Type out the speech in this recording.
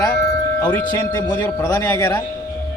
ಅವ್ರ ಇಚ್ಛೆಯಂತೆ ಮೋದಿಯವರು ಪ್ರಧಾನಿ ಆಗ್ಯಾರ.